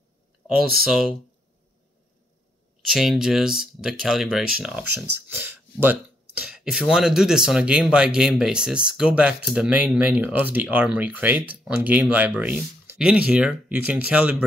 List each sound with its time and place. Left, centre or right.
0.6 s speech: centre
2.9 s speech: centre
4.8 s speech: right
5.3 s speech: centre